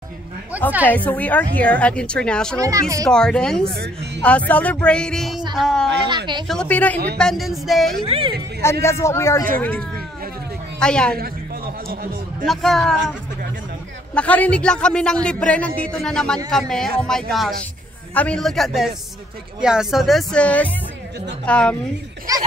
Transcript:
Okay, so we are here at International Peace Gardens, celebrating Filipino Independence Day. And guess what we are doing? Ayan. Nakarinig lang kami ng libre, nandito na naman kami. Oh my gosh. I mean, look at this. Yeah, so this is